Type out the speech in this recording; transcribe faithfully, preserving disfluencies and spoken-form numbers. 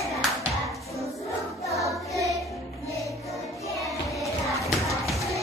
Babciu, zrób to ty, my tupiemy raz, dwa, trzy.